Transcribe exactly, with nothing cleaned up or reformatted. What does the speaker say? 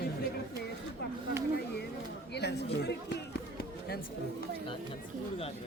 Hence proved.